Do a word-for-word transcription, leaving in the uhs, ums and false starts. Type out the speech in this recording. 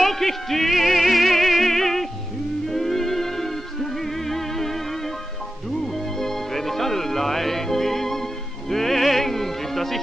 Ich dich. Liebst du mich? Du, wenn ich allein bin, denk ich, dass ich